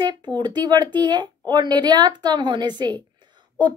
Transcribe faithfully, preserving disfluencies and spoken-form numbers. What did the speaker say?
पूर्ति बढ़ती है और निर्यात कम होने से।